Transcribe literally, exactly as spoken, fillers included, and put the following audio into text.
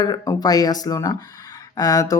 উপায় আসলো না। তো।